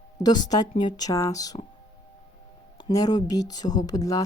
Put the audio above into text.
Достатньо часу. Не робіть цього, будь ласка.